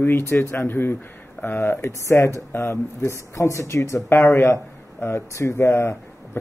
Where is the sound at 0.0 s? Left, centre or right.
Left.